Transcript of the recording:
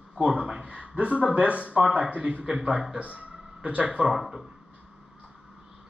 Codomain. This is the best part actually if you can practice to check for onto.